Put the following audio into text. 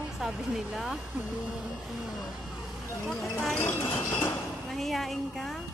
Sabi nila. Bakit tayo? Mahiyain ka?